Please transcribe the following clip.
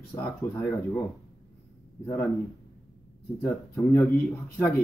싹 조사해가지고 이 사람이 진짜 경력이 확실하게.